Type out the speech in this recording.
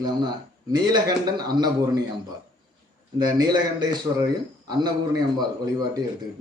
நீலகண்டன் அன்னபூரணி அம்பாள். இந்த நீலகண்டேஸ்வரரையும் அன்னபூரணி அம்பாள் வழிபாட்டையும் எடுத்துக்கிட்டு.